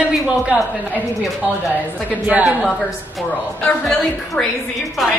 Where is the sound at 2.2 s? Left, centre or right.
Right.